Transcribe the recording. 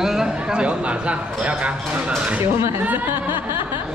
酒马上，我要干。酒满上。